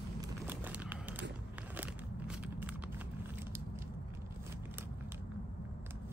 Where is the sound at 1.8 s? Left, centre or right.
Centre.